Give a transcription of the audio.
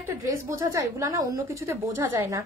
একটা ড্রেস বোঝা যায়, এগুলা না অন্য কিছুতে বোঝা যায় না।